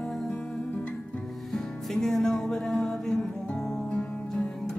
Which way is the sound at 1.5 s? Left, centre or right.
Centre.